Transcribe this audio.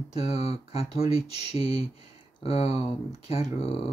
Catolici și chiar.